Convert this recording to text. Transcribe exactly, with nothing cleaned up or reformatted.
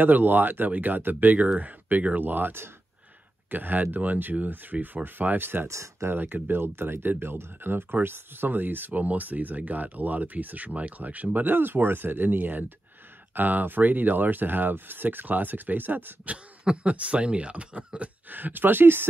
Other lot that we got, the bigger, bigger lot, got, had one, two, three, four, five sets that I could build, that I did build. And of course, some of these, well, most of these, I got a lot of pieces from my collection, but it was worth it in the end. Uh, for eighty dollars to have six classic space sets, sign me up. Especially